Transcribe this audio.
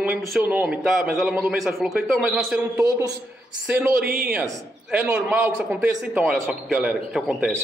Não lembro o seu nome, tá? Mas ela mandou mensagem, falou: Cleitão, mas nasceram todos cenourinhas. É normal que isso aconteça? Então, olha só que galera, o que que acontece?